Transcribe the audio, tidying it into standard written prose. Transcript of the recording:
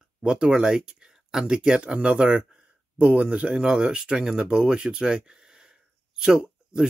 what they were like and to get another bow in the another string in the bow, I should say. So there's